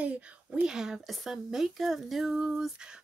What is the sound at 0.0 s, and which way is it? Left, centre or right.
Speech, right.